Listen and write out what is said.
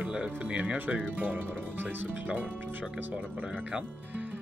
Eller funderingar så är det ju bara att höra av sig såklart och försöka svara på det jag kan.